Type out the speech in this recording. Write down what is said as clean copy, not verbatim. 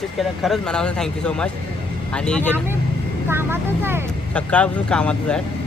केलं, खरंच मनापासून thank you so much. आणि आणि आम्ही कामातच आहे. सकाळपासून कामातच आहे.